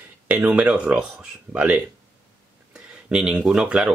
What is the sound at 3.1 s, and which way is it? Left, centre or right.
Speech, centre.